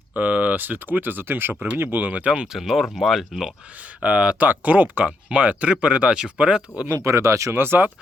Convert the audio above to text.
Слідкуйте за тим, щоб ремні були натягнуті нормально. Так, коробка має три передачі вперед, одну передачу назад.